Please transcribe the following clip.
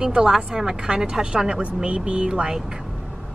Think the last time I kind of touched on it was maybe like